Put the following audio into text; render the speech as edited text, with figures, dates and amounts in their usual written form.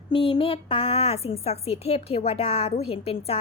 มีเมตตา สิ่งศักดิ์สิทธิ์เทพเทวดารู้เห็นเป็นใจ